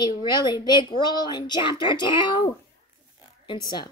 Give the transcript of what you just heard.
A really big role in chapter 2. And so.